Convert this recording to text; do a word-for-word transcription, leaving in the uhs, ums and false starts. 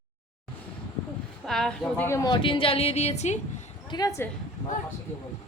আর ওদিকে মর্টিন জ্বালিয়ে দিয়েছি, ঠিক আছে।